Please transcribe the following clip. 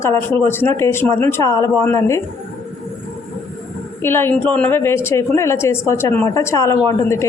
కలర్ఫుల్గా వచ్చిందో, టేస్ట్ మాత్రం చాలా బాగుందండి. ఇలా ఇంట్లో ఉన్నవే వేస్ట్ చేయకుండా ఇలా చేసుకోవచ్చు అనమాట. చాలా బాగుంటుంది.